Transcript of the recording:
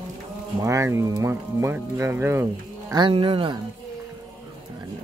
What did I do? I didn't do nothing.